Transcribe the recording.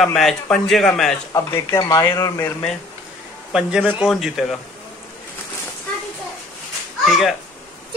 Match, पंजे का match. अब देखते हैं माहिर और मेरे में पंजे में कौन जीतेगा। ठीक है।